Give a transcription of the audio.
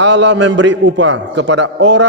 Allah memberi upah kepada orang.